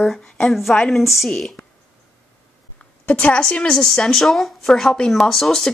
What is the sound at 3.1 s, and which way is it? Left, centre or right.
Speech, left.